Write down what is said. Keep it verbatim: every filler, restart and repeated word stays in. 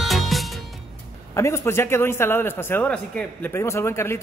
Amigos, pues ya quedó instalado el espaciador, así que le pedimos al buen Carlito.